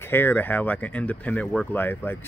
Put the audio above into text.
Care to have like an independent work life. Like,